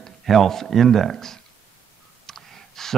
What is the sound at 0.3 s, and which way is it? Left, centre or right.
Speech, centre.